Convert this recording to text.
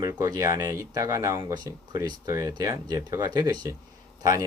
물고기 안에 있다가 나온 것이 그리스도에 대한 예표가 되듯이.